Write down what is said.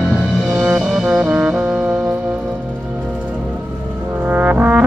(no speech)